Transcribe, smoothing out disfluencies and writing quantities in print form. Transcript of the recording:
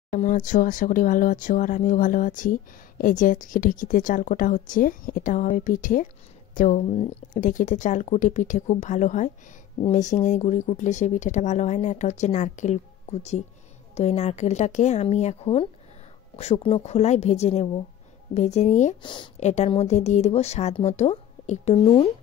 কেমন আছো? আশা করি ভালো আছো, আর আমিও ভালো আছি। এই যে আজকে ঢেকিতে চাল কোটা হচ্ছে, এটা হবে পিঠে। তো ঢেকিতে চাল কুটে পিঠে খুব ভালো হয়, মেশিনে গুঁড়ি কুটলে সে পিঠেটা ভালো হয় না। এটা হচ্ছে নারকেল কুচি। তো এই নারকেলটাকে আমি এখন শুকনো খোলায় ভেজে নেব। ভেজে নিয়ে এটার মধ্যে দিয়ে দেবো স্বাদ মতো একটু নুন।